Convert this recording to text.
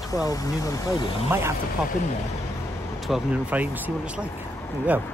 12 noon on Friday. I might have to pop in there at 12 noon on Friday and see what it's like. There we go.